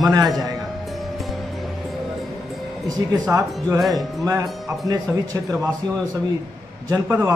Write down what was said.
मनाया जाएगा। इसी के साथ जो है मैं अपने सभी क्षेत्रवासियों और सभी जनपद।